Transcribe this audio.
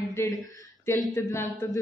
ಎಡ್ಡೆಡ್ ತೆಲ್ತದ್ ನಲ್ತದ್.